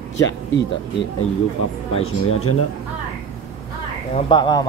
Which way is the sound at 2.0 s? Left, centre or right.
Left.